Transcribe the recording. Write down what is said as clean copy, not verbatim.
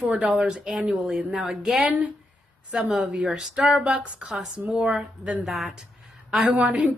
$4 annually. Now again, some of your Starbucks cost more than that. I want to